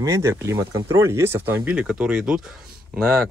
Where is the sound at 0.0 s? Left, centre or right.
Centre.